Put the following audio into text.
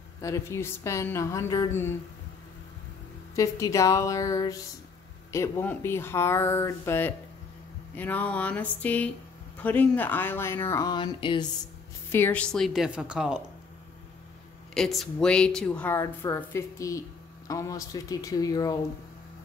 That if you spend $150, it won't be hard, but in all honesty, putting the eyeliner on is fiercely difficult. It's way too hard for a 50, almost 52-year-old.